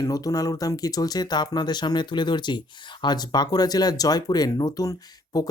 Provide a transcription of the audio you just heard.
নতুন আলুর দাম কি চলছে তা আপনাদের সামনে তুলে ধরছি। আজ বাঁকুড়া জেলার জয়পুরে নতুন।